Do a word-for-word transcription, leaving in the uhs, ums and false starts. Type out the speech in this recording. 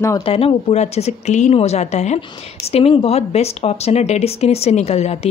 होता है ना वो पूरा अच्छे से क्लीन हो जाता है। स्टीमिंग बहुत बेस्ट ऑप्शन है, डेड स्किन इससे निकल जाती है।